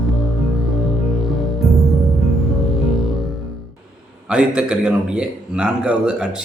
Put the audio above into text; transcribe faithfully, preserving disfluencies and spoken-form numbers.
ஆதித்த கரிகாலனுடைய நான்காவது ஆட்சி.